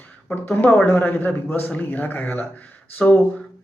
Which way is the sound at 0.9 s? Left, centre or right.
Left.